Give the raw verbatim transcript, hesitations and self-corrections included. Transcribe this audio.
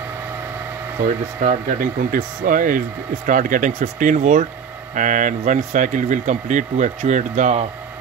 So it start getting twenty, uh, it start getting fifteen volt, and one cycle will complete to actuate the.